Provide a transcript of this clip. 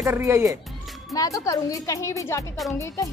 कर रही है ये। मैं तो करूंगी, कहीं भी जाके करूंगी, कहीं।